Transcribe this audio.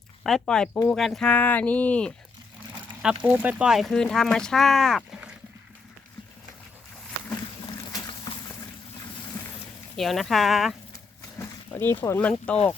ไปปล่อยปูกันค่ะนี่ เอาปูไปปล่อยคืนธรรมชาติ เดี๋ยวนะคะ พอดีฝนมันตก